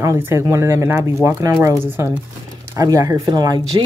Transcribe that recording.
I only take one of them and I be walking on roses, honey. I be out here feeling like